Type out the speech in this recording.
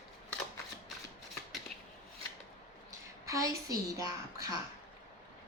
ไพ่สี่ดาบค่ะ